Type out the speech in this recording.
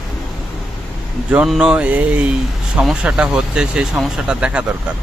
জন্য এই সমস্যাটা হচ্ছে সেই সমস্যাটা দেখা দরকার।